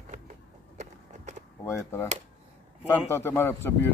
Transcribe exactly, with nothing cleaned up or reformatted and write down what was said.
Och vad heter det? femton tummar upp så bjuder.